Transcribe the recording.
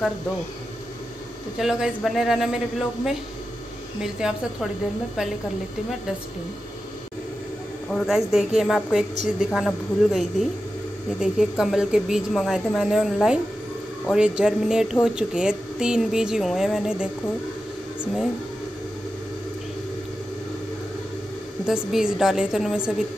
कर दो। तो चलो गाइस बने रहना मेरे ब्लॉग में, मिलते हैं आपसे थोड़ी देर में। पहले कर लेती हूँ मैं डस्टिंग। और गाइस देखिए, मैं आपको एक चीज़ दिखाना भूल गई थी। ये देखिए, कमल के बीज मंगाए थे मैंने ऑनलाइन और ये जर्मिनेट हो चुके हैं। 3 बीज ही हुए हैं मैंने, देखो इसमें 10 बीज डाले थे, उनमें से भी।